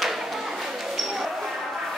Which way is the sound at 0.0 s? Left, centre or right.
Centre.